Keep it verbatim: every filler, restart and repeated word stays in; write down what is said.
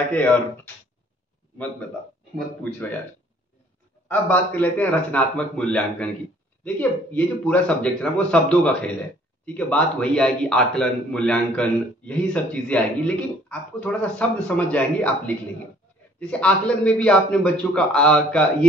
के और मत बता, मत पूछो यार। अब बात कर लेते हैं रचनात्मक मूल्यांकन की। देखिए ये जो पूरा सब्जेक्ट है ना वो शब्दों का खेल है, ठीक है। बात वही आएगी, आकलन, मूल्यांकन, यही सब चीज़ें आएगी, लेकिन आपको थोड़ा सा शब्द समझ जाएंगे, आप लिख लेंगे। जैसे आकलन में भी आपने बच्चों का आ, का ये।